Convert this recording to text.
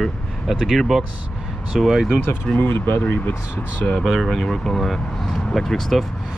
At the gearbox, so I don't have to remove the battery, but it's better when you work on electric stuff.